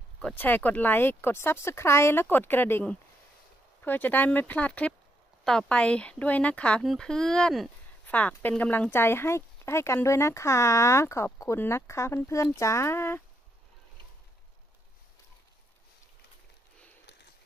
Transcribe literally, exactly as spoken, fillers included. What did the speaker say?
กดแชร์กดไลค์กด Subscribe และกดกระดิ่ง เพื่อจะได้ไม่พลาดคลิปต่อไปด้วยนะคะเพื่อนๆฝากเป็นกำลังใจให้ให้กันด้วยนะคะขอบคุณนะคะเพื่อนๆจ้า